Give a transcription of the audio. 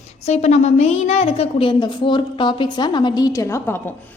So இப்போ நம்ம மெயினாக இருக்கக்கூடிய இந்த 4 டாபிக்ஸை நம்ம டீட்டெயிலாக பார்ப்போம்.